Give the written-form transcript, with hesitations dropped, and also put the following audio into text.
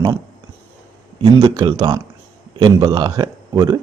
இந்துக்கள் தான் என்பதாக ஒரு